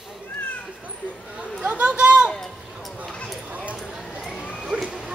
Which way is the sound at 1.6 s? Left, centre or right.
Right.